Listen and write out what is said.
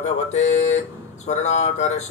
भगवते स्वर्णाकर्ष।